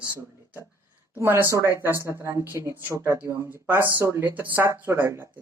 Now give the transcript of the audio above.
सोडले तर तुम्हाला सोडायचं असलं तर आणखीन एक छोटा दिवा, म्हणजे 5 सोडले तर 7 सोडावे लागते.